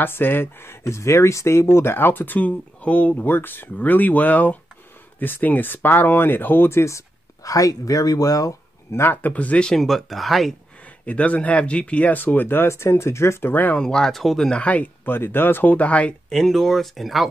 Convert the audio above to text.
I said, it's very stable. The altitude hold works really well. This thing is spot on. It holds its height very well. Not the position, but the height. It doesn't have GPS, so it does tend to drift around while it's holding the height, but it does hold the height indoors and